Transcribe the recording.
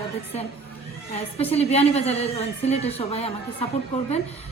দেখছেন, স্পেশালি বিয়ানীবাজারের সিলেটের সবাই আমাকে সাপোর্ট করবেন।